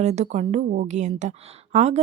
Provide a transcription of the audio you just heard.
ಕರೆದುಕೊಂಡು ಹೋಗಿ ಅಂತ. ಆಗ.